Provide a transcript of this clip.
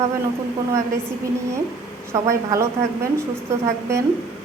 হবে নতুন কোনো এক রেসিপি নিয়ে। সবাই ভালো থাকবেন, সুস্থ থাকবেন।